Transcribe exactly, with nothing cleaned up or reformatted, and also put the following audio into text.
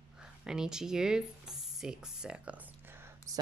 I need to use six circles. So